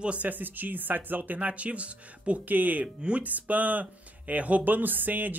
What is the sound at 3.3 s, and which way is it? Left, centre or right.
Speech, right.